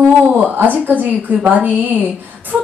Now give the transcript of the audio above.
아직까지 그 많이 트로트.